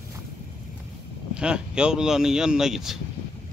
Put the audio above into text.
Heh, yavrularının yanına git.